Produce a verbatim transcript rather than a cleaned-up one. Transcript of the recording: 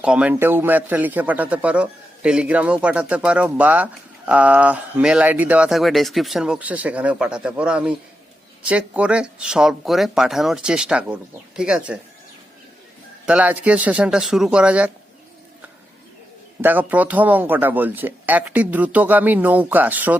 কমেন্টেও ম্যাথটা লিখে পাঠাতে পারো, টেলিগ্রামেও পাঠাতে পারো, বা মেল আইডি দেওয়া থাকবে ডেসক্রিপশন বক্সে, সেখানেও পাঠাতে পারো। আমি চেক করে সলভ করে পাঠানোর চেষ্টা করব, ঠিক আছে? তাহলে আজকের সেশনটা শুরু করা যাক। দেখো, প্রথম অঙ্কটা বলছে, একটি দ্রুতগামী নৌকা স্রোত।